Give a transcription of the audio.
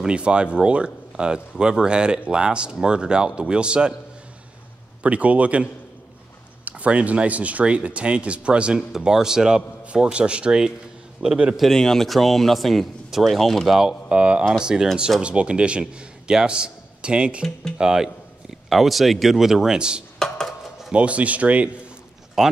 75 roller. Whoever had it last murdered out the wheel set. Pretty cool looking. Frame's nice and straight. The tank is present. The bar set up. Forks are straight. A little bit of pitting on the chrome. Nothing to write home about. Honestly, they're in serviceable condition. Gas tank, I would say good with a rinse. Mostly straight.